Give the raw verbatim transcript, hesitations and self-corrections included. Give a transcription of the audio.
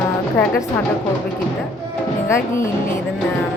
Crackers ಹಾಕಕ್ಕೆ ಹೋಗ್ಬೇಕಿತ್ತು. ಹೀಗಾಗಿ ಇಲ್ಲಿ ಇದನ್ನು.